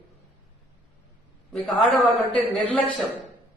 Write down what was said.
మీకు ఆడవాళ్ళంటే నిర్లక్ష్యం.